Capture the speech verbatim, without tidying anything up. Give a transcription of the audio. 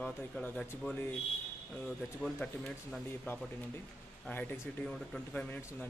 తర్వాత ఇక్కడ Gachibowli Gachibowli thirty minutes ఉందండి ఈ ప్రాపర్టీ నుండి. హైటెక్ సిటీ ఉంటే twenty five minutes ఉందండి.